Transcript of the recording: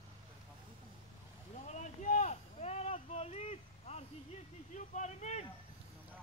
Πυροβολαρχία, πέρας βολής, αρχηγοί στοιχείου παροιμήν.